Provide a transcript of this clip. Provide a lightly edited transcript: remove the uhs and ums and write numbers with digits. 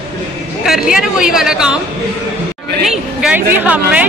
कर लिया ना वही वाला काम। नहीं गाइस, ये हम हैं।